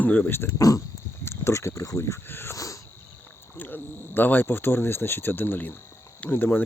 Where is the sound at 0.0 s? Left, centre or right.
Left.